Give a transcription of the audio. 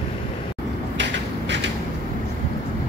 (no speech)